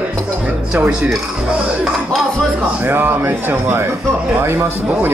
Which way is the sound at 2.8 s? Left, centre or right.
Right.